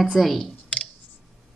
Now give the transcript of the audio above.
在这里。